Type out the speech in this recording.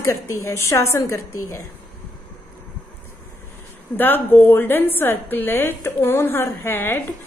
करती है, शासन करती है। The golden circlet on her head.